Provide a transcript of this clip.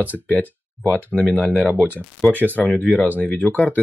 25 Вт в номинальной работе. Вообще сравниваю две разные видеокарты.